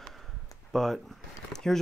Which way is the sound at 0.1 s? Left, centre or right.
Centre.